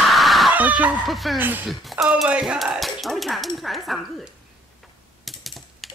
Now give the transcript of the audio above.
What's your profanity? Oh my God. Let me try. That sounds good.